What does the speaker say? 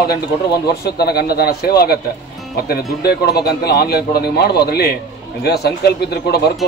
8 ಕೊಟ್ಟರೆ ಒಂದು ವರ್ಷದ ತನಕ ಅನ್ನದಾನ ಸೇವೆ ಆಗುತ್ತೆ. ಮತ್ತೆ ನೀವು ದುಡ್ಡೇ ಕೊಡ್ಬೇಕಂತಿಲ್ಲ, ಆನ್ಲೈನ್ ಕೂಡ ನೀವು ಮಾಡ್ಬೋದು. ಅದರಲ್ಲಿ ನಿಮ್ಗೆ ಸಂಕಲ್ಪ ಇದ್ರೆ ಕೂಡ ಬರ್ಕೊ.